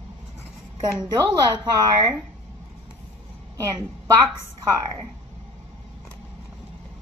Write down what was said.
Gondola car, and box car.